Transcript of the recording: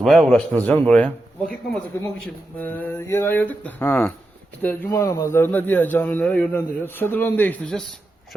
Bayağı uğraştınız canım buraya. Vakit namazı kılmak için yer ayırdık da. Ha. İşte cuma namazlarında diğer camilere yönlendiriyoruz. Şadırvanı değiştireceğiz.